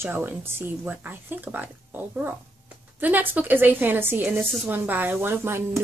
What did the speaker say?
Show and see what I think about it overall. The next book is a fantasy, and this is one by one of my